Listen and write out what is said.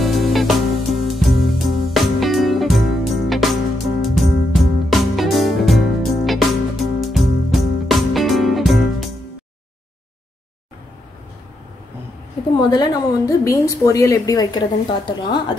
இப்போ முதல்ல நம்ம வந்து பீன்ஸ் பொரியல் எப்படி வைக்கிறதுன்னு பார்த்துடலாம்.